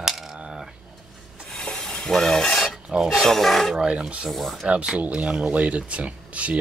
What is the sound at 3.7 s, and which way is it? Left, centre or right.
Speech, centre.